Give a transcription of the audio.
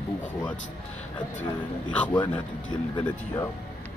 بوخو هاد الاخوان هادو ديال البلدية.